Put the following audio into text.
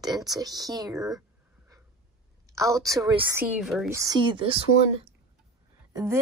Into here, out to receiver. You see this one?